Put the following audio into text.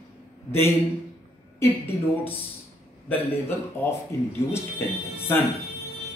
Then it denotes the level of induced consumption.